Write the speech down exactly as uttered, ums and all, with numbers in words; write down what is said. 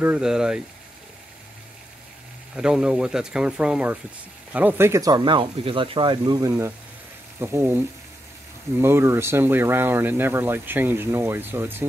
That I I don't know what that's coming from, or if it's, I don't think it's our mount, because I tried moving the, the whole motor assembly around and it never like changed noise. So it seems